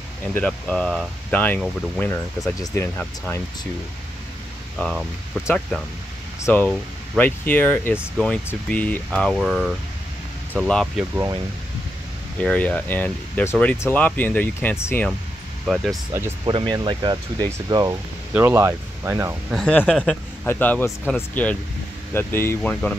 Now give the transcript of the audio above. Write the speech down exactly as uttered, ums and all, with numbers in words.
Ended up uh, dying over the winter because I just didn't have time to um, protect them. So right here is going to be our tilapia growing area, and there's already tilapia in there. You can't see them, but there's I just put them in like uh, two days ago. They're alive. I know. I thought I was kind of scared that they weren't gonna